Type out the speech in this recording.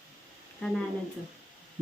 Kanana to.